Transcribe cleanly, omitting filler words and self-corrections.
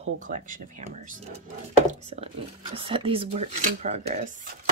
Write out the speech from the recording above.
Whole collection of hammers. So let me set these works in progress.